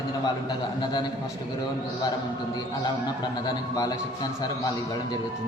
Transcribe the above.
చెందిన వాళ్ళు ఉంటారు. అన్నదానానికి ఫస్ట్ గురువారం గురువారం ఉంటుంది. అలా ఉన్నప్పుడు అన్నదానానికి వాళ్ళ శక్తి అనుసారం వాళ్ళు ఇవ్వడం జరుగుతుంది.